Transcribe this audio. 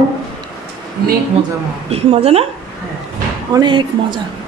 অনেক মজা। মজা না? অনেক মজা।